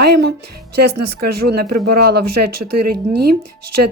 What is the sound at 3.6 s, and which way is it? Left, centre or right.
Speech, right.